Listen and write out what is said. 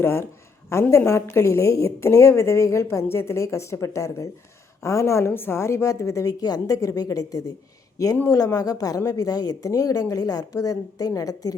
அந்த நாட்களிலே எத்தனையோ விதவைகள் பஞ்சத்திலே கஷ்டப்பட்டார்கள். ஆனாலும் சாரிபாத் விதவைக்கு அந்த கிருபை கிடைத்தது. என் மூலமாக பரமபிதா எத்தனையோ இடங்களில் அற்புதத்தை நடத்தி.